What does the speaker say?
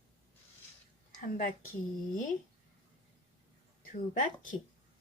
한 바퀴, 두 바퀴.